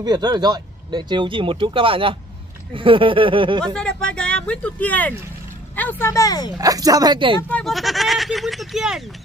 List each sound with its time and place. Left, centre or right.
0.0 s speech: centre
3.6 s speech: centre
6.6 s speech: centre
7.4 s speech: centre